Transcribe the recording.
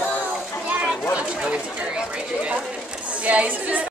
Yeah, he's.